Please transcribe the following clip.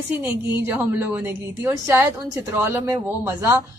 ऐसी नहीं की जो हम लोगों ने की थी, और शायद उन चित्रोलों में वो मज़ा।